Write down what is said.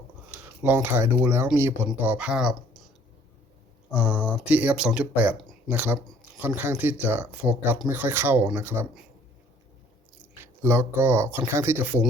ลองถ่ายดูแล้วมีผลต่อภาพ ที่ f 2.8 นะครับ ค่อนข้างที่จะโฟกัสไม่ค่อยเข้านะครับ แล้วก็ค่อนข้างที่จะฟุ้ง